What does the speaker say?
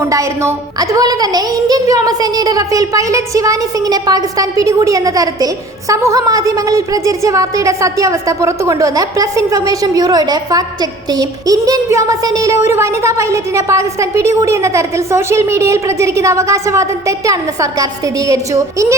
ഉണ്ടായിരുന്നു. അതുപോലെ തന്നെ ഇന്ത്യൻ വ്യോമസേനയുടെ റഫേൽ പൈലറ്റ് ശിവാനി സിംഗിനെ പാകിസ്ഥാൻ പിടികൂടി എന്ന തരത്തിൽ സമൂഹ മാധ്യമങ്ങളിൽ പ്രചരിച്ച വാർത്തയുടെ സത്യാവസ്ഥ പുറത്തുകൊണ്ടുവന്ന് press information ബ്യൂറോയുടെ fact check team. Indian വ്യോമസേനയിലെ ഒരു വനിതാ പൈലറ്റിനെ പാകിസ്ഥാൻ പിടികൂടിയെന്ന തരത്തിൽ സോഷ്യൽ മീഡിയയിൽ പ്രചരിക്കുന്ന അവകാശവാദം തെറ്റാണെന്ന് സർക്കാർ സ്ഥിരീകരിച്ചു. ഇന്ത്യൻ